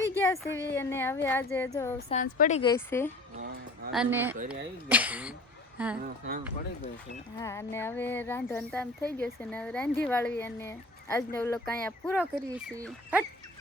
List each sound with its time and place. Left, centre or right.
0.2 s a woman's voice: centre
2.0 s speech: left
3.3 s speech: right
3.9 s speech: centre
7.3 s speech: centre